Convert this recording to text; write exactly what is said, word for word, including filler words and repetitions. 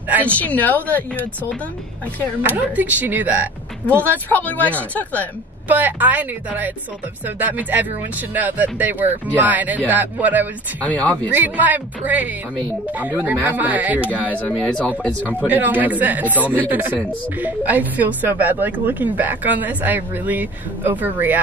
Did she know that you had sold them? I can't remember. I don't think she knew that. Well, that's probably why Yeah. she took them. But I knew that I had sold them, so that means everyone should know that they were mine and Yeah, yeah. that what I was doing. I mean, obviously. Read my brain. I mean, I'm doing the Read my mind. math back here, guys. I mean, it's all, it's, I'm putting it, It all makes together. sense. It's all making sense. I feel so bad. Like, looking back on this, I really overreacted.